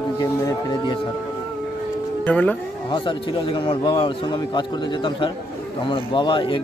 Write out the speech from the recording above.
মেরে ফেলে দিয়ে স্যার। ঝামেলা? হ্যাঁ স্যার, ছিল। যেখানে আমার বাবার সঙ্গে আমি কাজ করতে যেতাম স্যার, তো আমার বাবা এক।